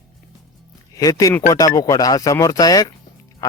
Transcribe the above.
हे तीन कोटा बोकड, हा समोरचा एक.